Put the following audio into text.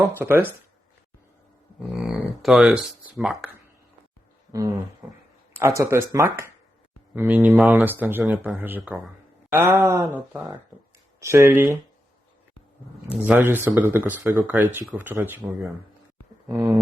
Co to jest? To jest mak. A co to jest mak? Minimalne stężenie pęcherzykowe. A, no tak. Czyli? Zajrzyj sobie do tego swojego kajeciku, wczoraj ci mówiłem.